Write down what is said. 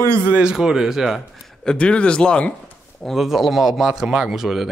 Benieuwd hoe deze geworden is, ja. Het duurde dus lang, omdat het allemaal op maat gemaakt moest worden.